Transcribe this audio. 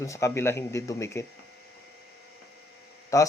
Dun sa kabila hindi dumikit. Tapos